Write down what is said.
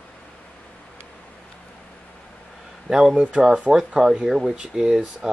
Now we'll move to our fourth card here, which is